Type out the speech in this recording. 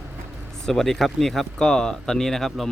สวัสดีครับนี่ครับก็ตอนนี้นะครับเรา